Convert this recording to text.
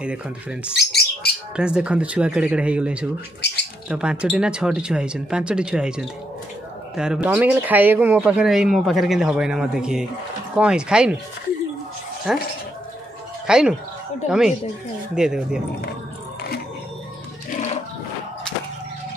ଏଇ ଦେଖନ୍ତୁ ଫ୍ରେଣ୍ଡସ୍, ଦେଖନ୍ତୁ ଛୁଆ କେଡ଼େ କେଡ଼େ ହେଇଗଲେଣି ସବୁ। ତ 5ଟି ନା 6ଟି ଛୁଆ ହେଇଛନ୍ତି, 5ଟି ଛୁଆ ହେଇଛନ୍ତି। ତାର ଟମି ଖାଲି ଖାଇବାକୁ ମୋ ପାଖରେ, ଏଇ ମୋ ପାଖରେ କେମିତି ହବ ଏଇନା ମୋତେ ଦେଖି। କ'ଣ ହେଇଛି? ଖାଇନୁ? ହାଁ, ଖାଇନୁ ଟମି? ଦିଅ ଦିଅ ଦିଅ।